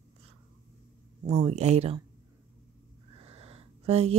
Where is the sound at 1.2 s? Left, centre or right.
Right.